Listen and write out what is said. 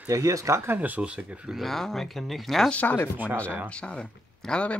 Ja, hier ist gar keine Soße gefühlt. Ja. Also ich merke nichts. Ja, schade, Freunde, schade, ja. Schade. Ja, da wäre